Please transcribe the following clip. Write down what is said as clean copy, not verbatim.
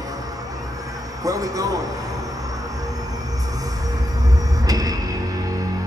Where we going?